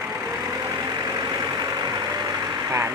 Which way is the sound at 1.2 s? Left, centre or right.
Right.